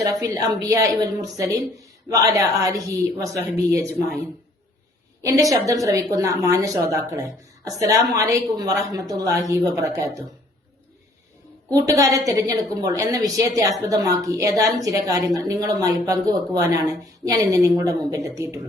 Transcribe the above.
അഷ്റഫിൽ അംബിയാഇ വൽ മുർസലീൻ വഅലാ ആലിഹി വസ്വഹ്ബിഹി അജ്മഈൻ. എന്റെ ശബ്ദം ശ്രവിക്കുന്ന മാന്യ ശ്രോതാക്കളെ, അസ്സലാമു അലൈക്കും വറഹ്മത്തുള്ളാഹി വബറകാതുഹു. കൂട്ടുകാരെ തിരഞ്ഞെടുക്കുമ്പോൾ എന്ന വിഷയത്തെ ആസ്പദമാക്കി ഏതാനും ചില കാര്യങ്ങൾ നിങ്ങളുമായി പങ്കുവെക്കുവാനാണ് ഞാൻ ഇന്ന് നിങ്ങളുടെ മുമ്പിൽ എത്തിയിട്ടുള്ളത്.